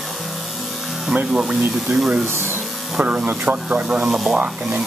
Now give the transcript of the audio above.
Maybe what we need to do is put her in the truck, drive around the block, and then